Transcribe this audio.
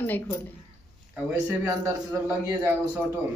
नहीं खोले। अब वैसे भी अंदर से सब लगिए जाएगा उस ऑटो में।